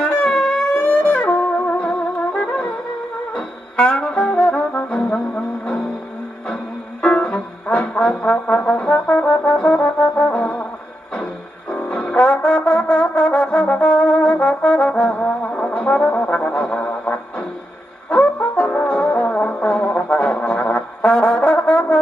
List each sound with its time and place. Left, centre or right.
0.1 s music: centre
3.3 s brass instrument: centre
5.1 s brass instrument: centre
7.0 s music: left
7.6 s brass instrument: left
11.9 s brass instrument: centre
12.2 s brass instrument: left
16.6 s music: centre
18.1 s brass instrument: left